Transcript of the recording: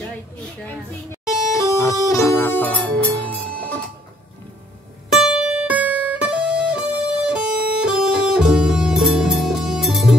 Asmara Kelana.